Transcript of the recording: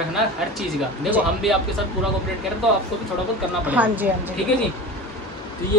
रखना है हर चीज़ का। देखो हम भी आपके साथ पूरा कोऑपरेट करें तो आपको भी थोड़ा बहुत करना पड़ेगा। हाँ जी, हाँ जी, ठीक है जी। तो ये।